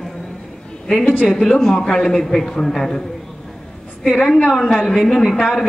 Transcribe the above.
రెండు చేతులు మోకాళ్ళ మీద పెట్టుకుంటారు. స్థిరంగా ఉండాలి, వెన్ను నిటారుగా.